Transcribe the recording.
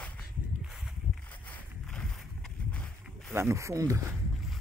Lá no fundo.